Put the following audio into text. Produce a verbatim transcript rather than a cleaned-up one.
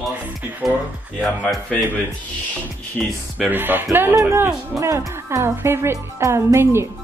Before, yeah, my favorite. He's very popular. No, no, no, no. Uh, favorite uh, menu.